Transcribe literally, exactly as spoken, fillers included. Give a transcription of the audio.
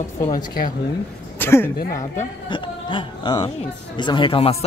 Alto-falante que é ruim, não pra entender nada. Ah, isso é uma reclamação?